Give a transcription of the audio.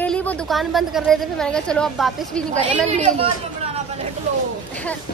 ली, वो दुकान बंद कर रहे थे, फिर मैंने कहा चलो अब वापस भी नहीं कर रहे, मैंने ले ली।